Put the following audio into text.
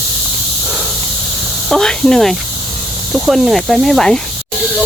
โอ้ยเหนื่อย ทุกคนเหนื่อยไปไม่ไหว